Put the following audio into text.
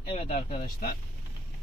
Evet arkadaşlar.